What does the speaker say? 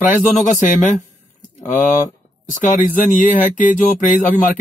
Price दोनों का same है। इसका रीजन ये है कि जो प्राइस अभी मार्केट।